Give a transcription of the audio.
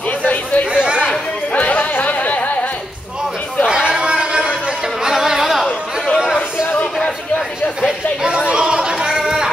いいっすよ、いいっすよ、いいっすよ。はいはいはいはいはいはい。いいっすよ。まだまだまだ。いけますいけますいけますいけます。絶対いけます。